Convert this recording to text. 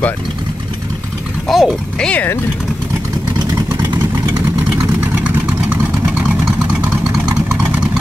Button. Oh, and